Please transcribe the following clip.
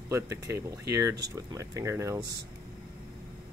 Split the cable here just with my fingernails.